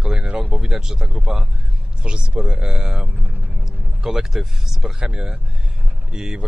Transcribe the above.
Kolejny rok, bo widać, że ta grupa tworzy super kolektyw, super chemię i